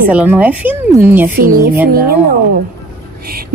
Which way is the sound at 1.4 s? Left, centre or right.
Right.